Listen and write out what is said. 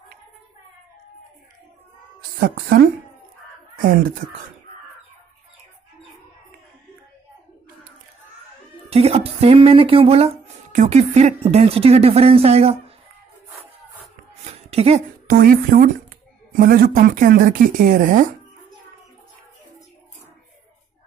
Suction and तक। ठीक है, अब सेम मैंने क्यों बोला, क्योंकि फिर डेंसिटी का डिफरेंस आएगा। ठीक है, तो ही फ्लूइड मतलब जो पंप के अंदर की एयर है।